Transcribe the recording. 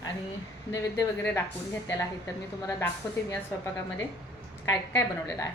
आणि नैवेद्य वगैरे दाखवून घेतलेला आहे. तर मी तुम्हाला दाखवते मी आज स्वयंपाकामध्ये काय काय बनवलेलं आहे.